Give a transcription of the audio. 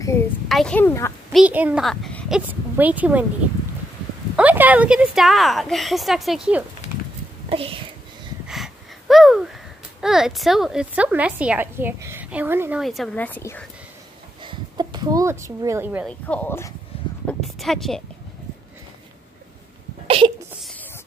I cannot be in that. It's way too windy. Oh my god, look at this dog. This dog's so cute. Okay. Woo! Oh, it's so messy out here. I want to know why it's so messy. The pool, it's really, really cold. Let's touch it. It's